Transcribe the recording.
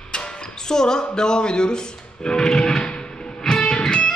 Sonra devam ediyoruz.